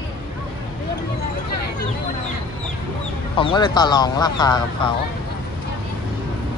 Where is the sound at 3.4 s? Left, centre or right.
Centre.